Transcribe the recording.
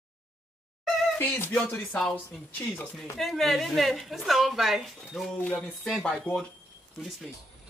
Peace be unto this house in Jesus' name. Amen, amen. Wetin una wan buy? No, we have been sent by God to this place.